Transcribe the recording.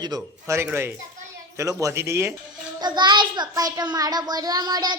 તો હરેકડો એ. ચલો, બોધી દઈએ. તો ગાઈસ, પપ્પાએ તો માળો બોધવા મળ્યો.